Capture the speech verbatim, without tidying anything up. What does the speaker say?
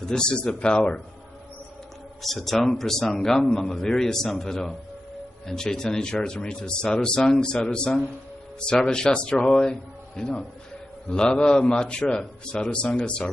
This is the power. Satam prasangam mama virya sampado. And Chaitanya Charitamrita, sadhusang, sadhusang, sarva shastra hoy. You know, lava matra, sadhusanga, sarva.